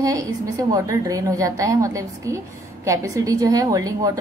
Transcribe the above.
है इसमें से वाटर ड्रेन हो जाता है, मतलब इसकी कैपेसिटी जो है होल्डिंग वाटर।